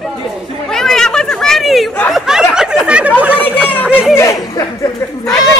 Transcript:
Wait, wait, I wasn't ready.